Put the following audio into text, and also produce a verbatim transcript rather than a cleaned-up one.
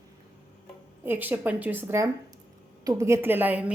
एकशे पंचवीस ग्रॅम तूप घेतलेलं आहे मी.